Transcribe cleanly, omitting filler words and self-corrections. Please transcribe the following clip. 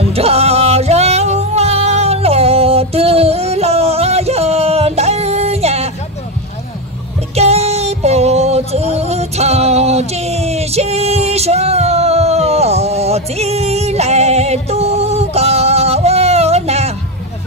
Cho rau lô tư lo yo tới nhà cái bộ chữ thảo chi xí说进来都搞我那。